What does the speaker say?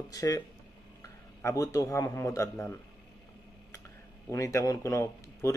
হচ্ছে আবু তোহা মোহাম্মদ আদনান। উনি তেমন কোনো